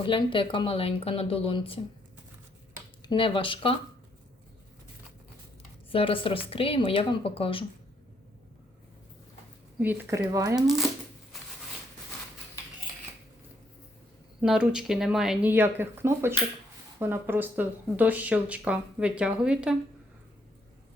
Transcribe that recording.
Гляньте, яка маленька на долонці. Не важка. Зараз розкриємо, я вам покажу. Відкриваємо. На ручці немає ніяких кнопочок, вона просто до щелчка витягуєте.